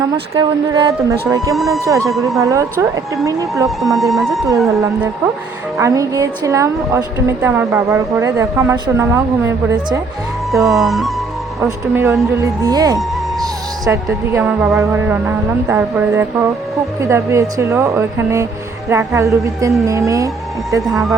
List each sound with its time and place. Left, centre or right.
0.3 s a woman's voice: centre
1.5 s speech: centre
1.8 s a woman's voice: centre
2.0 s speech: centre
2.4 s a woman's voice: centre
3.8 s speech: centre
5.7 s a woman's voice: centre
20.9 s speech: centre